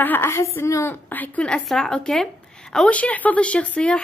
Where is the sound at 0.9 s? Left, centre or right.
Left.